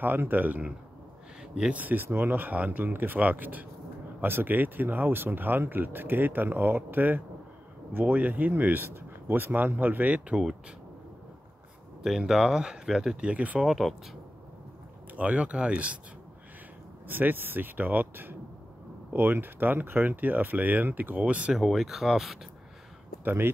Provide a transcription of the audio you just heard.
Handeln. Jetzt ist nur noch Handeln gefragt. Also geht hinaus und handelt, geht an Orte, wo ihr hin müsst, wo es manchmal weh tut. Denn da werdet ihr gefordert. Euer Geist setzt sich dort und dann könnt ihr erflehen die große hohe Kraft, damit